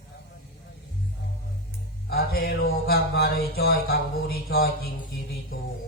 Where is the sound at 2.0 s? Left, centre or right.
Left.